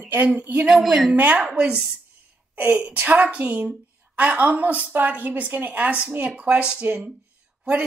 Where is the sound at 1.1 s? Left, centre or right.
Right.